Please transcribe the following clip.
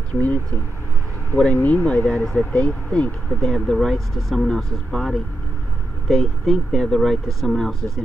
Community. What I mean by that is that they think that they have the rights to someone else's body. They think they have the right to someone else's